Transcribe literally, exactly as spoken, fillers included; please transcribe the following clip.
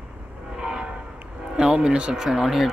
Now, all meters have turned on here.